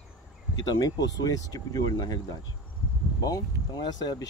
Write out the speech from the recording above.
Que também possuem esse tipo de olho na realidade. Bom, então essa é a